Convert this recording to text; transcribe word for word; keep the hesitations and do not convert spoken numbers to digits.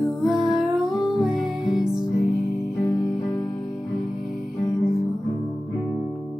You are always faithful.